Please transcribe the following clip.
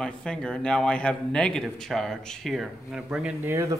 My finger, now I have negative charge here. I'm going to bring it near the